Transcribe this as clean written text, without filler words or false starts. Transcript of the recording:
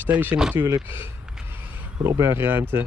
Station natuurlijk. Voor de opbergruimte.